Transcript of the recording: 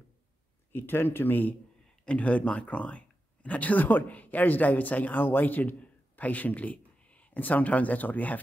He turned to me and heard my cry. And I just thought, here is David saying, I waited patiently. And sometimes that's what we have